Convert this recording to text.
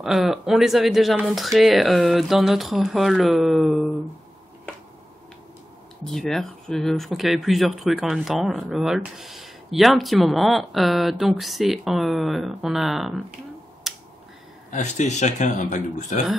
On les avait déjà montrés dans notre haul d'hiver. Je crois qu'il y avait plusieurs trucs en même temps, le haul. Il y a un petit moment. Donc c'est... on a acheté chacun un pack de boosters.